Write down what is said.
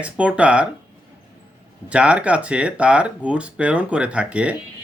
Exporter যার কাছে তার গুডস প্রেরণ করে থাকে।